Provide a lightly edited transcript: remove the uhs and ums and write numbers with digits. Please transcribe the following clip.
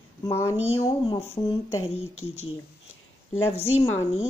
मानी व मफ़हूम तहरीर कीजिए। लफ्ज़ी मानी।